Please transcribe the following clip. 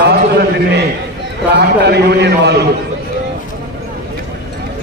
Tractor union వాళ్ళు.